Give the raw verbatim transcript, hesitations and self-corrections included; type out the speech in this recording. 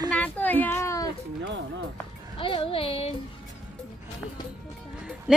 Na tôi ya. Ôi ơi.